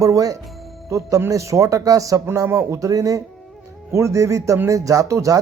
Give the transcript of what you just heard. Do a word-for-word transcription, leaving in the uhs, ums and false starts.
હોય તો તમને સો ટકા સપનામાં ઉતરીને કુળદેવી તમને જાતો જાત.